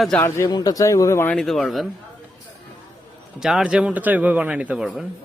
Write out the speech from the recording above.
যার যেমনটা চাই ওইভাবে বানিয়ে নিতে পারবেন, যার যেমনটা চাই ওইভাবে বানিয়ে নিতে পারবেন।